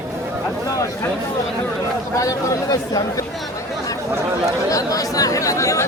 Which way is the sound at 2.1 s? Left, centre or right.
Left.